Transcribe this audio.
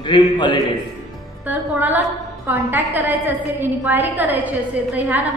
Dream holidays. तर कोणाला contact करायचं असेल, इन्क्वायरी करायची असेल तर ह्या.